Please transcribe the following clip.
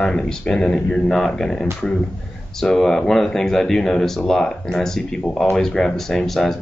That you spend in it, you're not going to improve. So one of the things I do notice a lot, and I see people always grab the same size.